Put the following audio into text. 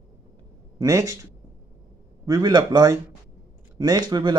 Next we will apply